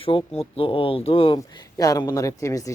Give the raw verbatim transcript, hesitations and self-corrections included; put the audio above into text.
Çok mutlu oldum. Yarın bunları hep temizleyeceğim.